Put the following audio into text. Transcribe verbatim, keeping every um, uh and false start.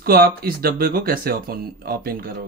इसको आप इस डब्बे को कैसे ओपन ओपन करोगे।